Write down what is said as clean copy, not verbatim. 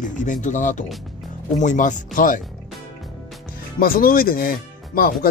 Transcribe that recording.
るイベントだなと思います。はい。まあその上でね、まあ他